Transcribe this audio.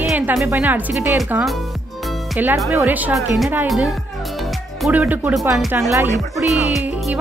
என் தம்பி பையனை அடிச்சுக்கிட்டே இருக்கான். எல்லாருக்குமே ஒரே ஷாக், என்னடா இது கூடு விட்டு கூடு பாஞ்சிட்டாங்களா இப்படி. இவன்.